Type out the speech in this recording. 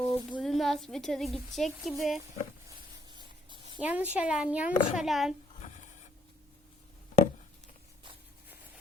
Bunun aspiratörü gidecek gibi. Yanlış alarm, yanlış alarm.